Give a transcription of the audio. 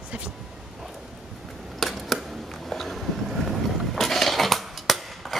Sa vie.